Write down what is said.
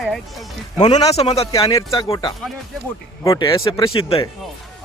आहे तर म्हणून असं म्हणतात की अनेरचा गोटा. अनेरचे गोटे. गोटे असे प्रसिद्ध आहे. हो.